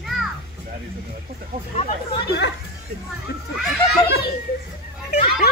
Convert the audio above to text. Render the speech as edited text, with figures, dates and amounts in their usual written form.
Daddy's in there like, what the hell's going on?